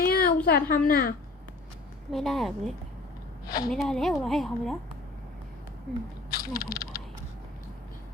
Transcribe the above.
อ่ะอุตส่าห์ทำน่ะ ไม่ได้หรอกนี่ ไม่ได้แล้วเราให้เขาไปแล้ว น่าทำไป